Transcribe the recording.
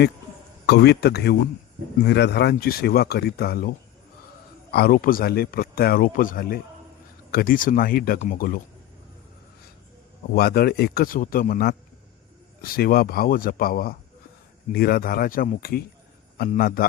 कवेत घेऊन निराधारांची सेवा करीत आलो. आरोप झाले, प्रत्यारोप झाले, कधीच नाही डगमगलो. वादळ एकच होतं मनात, सेवाभाव जपावा, निराधाराच्या मुखी.